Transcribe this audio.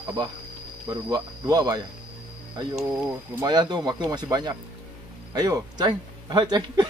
Abah baru dua Abah ya. Ayo, lumayan tuh, waktu masih banyak. Ayo, Ceng. Ayo, Ceng.